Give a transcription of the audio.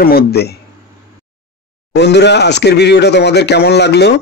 মধ্যে। বন্ধুরা, আজকের ভিডিওটা তোমাদের কেমন লাগলো?